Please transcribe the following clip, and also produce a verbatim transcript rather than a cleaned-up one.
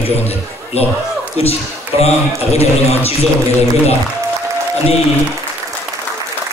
ཀྱོང དེ ལོ ཀུ ཅི ཁོ རང ད གོ རྒྱ ལོ ནང སྤྱི ཚོགས མེད ལ སྐྱོ ད ཨ ནི།